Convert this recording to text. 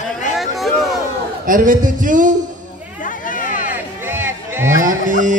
RW 7. Wani.